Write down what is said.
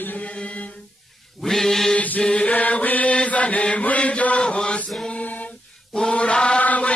Wishyire wizane muri byose, urangwe.